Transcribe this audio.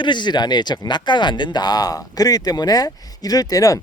떨어지질 않아요. 즉 낙과가 안 된다. 그렇기 때문에 이럴 때는.